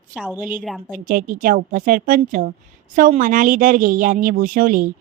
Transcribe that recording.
सावरोली ग्रामपंचायतीच्या उपसरपंच सौ मनाली दर्गे यांनी भूषवले.